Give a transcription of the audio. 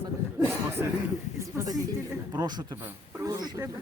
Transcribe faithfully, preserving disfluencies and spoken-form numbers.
і Спасителя. І Спасителя. Прошу тебе. Прошу тебе.